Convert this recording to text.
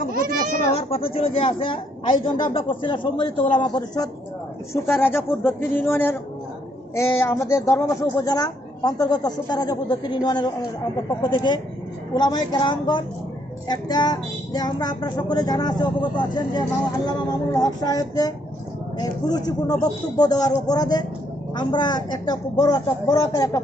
প্রতিবাদ সভা হওয়ার কথা ছিল যে আছে আয়োজনটা আমরা করছিলাম সম্মিলিত ওলামা পরিষদ সুকা রাজাপুর দক্ষিণ ইউনিয়নের আমাদের ধর্মপাশা উপজেলা অন্তর্গত সুকা রাজাপুর দক্ষিণ ইউনিয়নের পক্ষ থেকে উলামায়ে কেরামগণ একটা যে আমরা আপনারা সকলে জানা আছে, অবগত আছেন যে আল্লামা মামুনুল হক সাহেবকে কুরুচিপূর্ণ বক্তব্য দেওয়ার অপরাধে আমরা একটা খুব বড় আকার একটা।